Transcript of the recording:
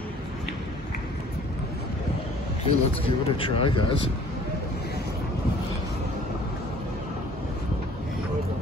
Okay, let's give it a try, guys.